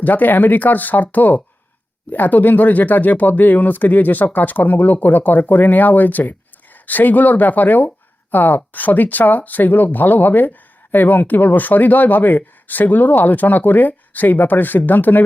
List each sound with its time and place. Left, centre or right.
0.0 s speech: left